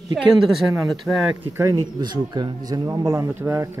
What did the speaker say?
Die kinderen zijn aan het werk, die kan je niet bezoeken. Die zijn nu allemaal aan het werk.